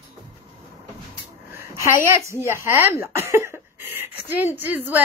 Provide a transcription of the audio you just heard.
حياة هي حامله. أختي انت.